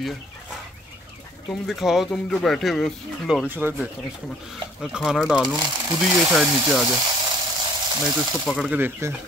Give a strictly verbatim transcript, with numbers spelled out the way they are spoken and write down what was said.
तुम दिखाओ, तुम जो बैठे हुए हो लोरी शराब देखता हूँ इसको मैं खाना डालूँ, खुद ही ये शायद नीचे आ जाए, नहीं तो इसको पकड़ के देखते हैं।